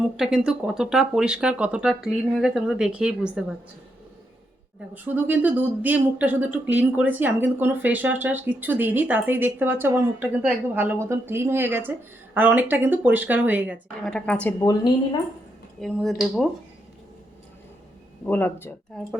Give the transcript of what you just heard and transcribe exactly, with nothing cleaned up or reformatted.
মুখটা কিন্তু কতটা পরিষ্কার, কতটা ক্লিন হয়ে গেছে তোমরা দেখেই বুঝতে পারছো। দেখো, শুধু কিন্তু দুধ দিয়ে মুখটা শুধু একটু ক্লিন করেছি, আমি কিন্তু কোনো ফেস ওয়াশ টয়াশ কিচ্ছু দিইনি, তাতেই দেখতে পাচ্ছ আমার মুখটা কিন্তু একদম ভালো মতন ক্লিন হয়ে গেছে আর অনেকটা কিন্তু পরিষ্কার হয়ে গেছে। আমি একটা কাঁচের বোল নিয়ে নিলাম, এর মধ্যে দেবো গোলাপ জল। তারপরে।